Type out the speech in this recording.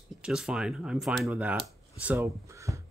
Just fine. I'm fine with that. So.